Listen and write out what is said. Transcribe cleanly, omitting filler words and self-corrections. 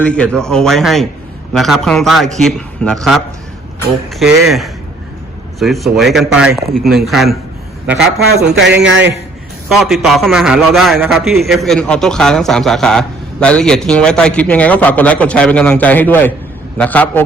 ละเอียดเอาไว้ให้นะครับ ข้างใต้คลิปนะครับ โอเค สวยๆกันไปอีกหนึ่งคันนะครับ ถ้าสนใจยังไงก็ติดต่อเข้ามาหาเราได้นะครับ ที่ FN Auto Car ทั้ง 3 สาขา รายละเอียดทิ้งไว้ใต้คลิปยังไงก็ฝากกดไลค์กดแชร์เป็นกำลังใจให้ด้วยนะครับโอ